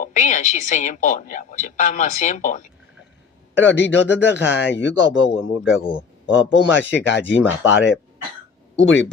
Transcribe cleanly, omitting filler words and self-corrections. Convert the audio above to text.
ပေးရန်ရှိစာရင်းပေါ်နေတာပေါ့ရှင်။ဘာမှစာရင်းပေါ်နေ အဲ့တော့ဒီဒေါ်သက်သက်ခိုင်ရွေးကောက်ပွဲဝင်မှုအတွက်ကိုဟောပုံမှန်၈ကကြီးမှာပါတဲ့ဥပဒေ။